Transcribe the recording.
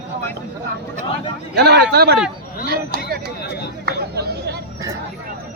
या ना पाटील, चला पाटील.